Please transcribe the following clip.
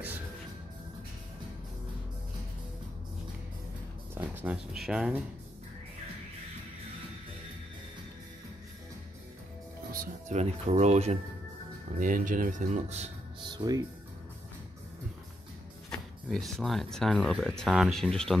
Tank's nice and shiny. No signs of any corrosion on the engine, everything looks sweet. Maybe a slight tiny little bit of tarnishing just on